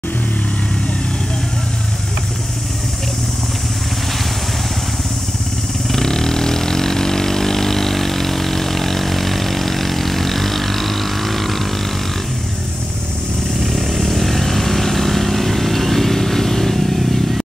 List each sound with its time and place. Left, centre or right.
5.9 s vehicle: centre
13.7 s vehicle: centre